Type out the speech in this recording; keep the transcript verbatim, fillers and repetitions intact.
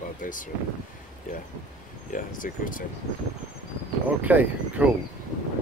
About this, really. Yeah, yeah, it's a good thing. Okay, cool.